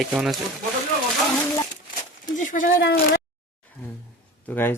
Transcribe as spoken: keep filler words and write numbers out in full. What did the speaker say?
কেমন আছে? পঞ্চাশ পয়সা করে দাম হবে। তো গাইজ।